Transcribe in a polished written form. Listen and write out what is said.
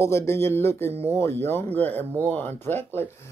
Older, then you're looking more younger and more on track. Like.